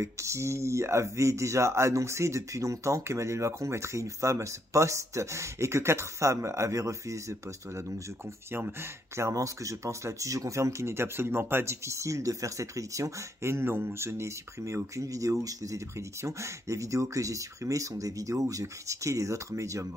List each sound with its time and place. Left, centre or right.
0.0 s speech: right
8.5 s speech: right